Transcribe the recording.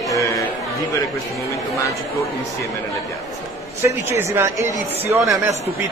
Vivere questo momento magico insieme nelle piazze. 16ª edizione, a me ha stupito.